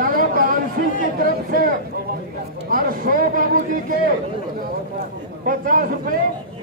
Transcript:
बाल सिंह की तरफ से और 100 बाबूजी के 50 रुपए।